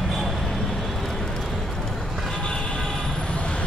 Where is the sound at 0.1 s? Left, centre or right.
Centre.